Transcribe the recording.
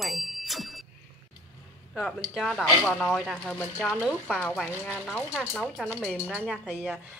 Bạn. Rồi mình cho đậu vào nồi nè, rồi mình cho nước vào bạn nấu ha, nấu cho nó mềm ra nha. Thì.